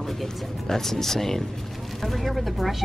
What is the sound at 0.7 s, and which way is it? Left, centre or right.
Speech, centre.